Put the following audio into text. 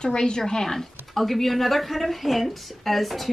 To raise your hand. I'll give you another kind of hint as to